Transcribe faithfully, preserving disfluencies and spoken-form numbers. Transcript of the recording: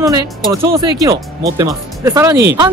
のね、この調整機能持ってます。で、さらに、ハン